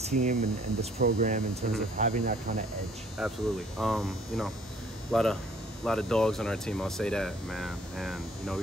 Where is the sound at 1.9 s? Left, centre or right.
Right.